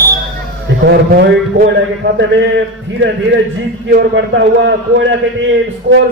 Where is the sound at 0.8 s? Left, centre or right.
Right.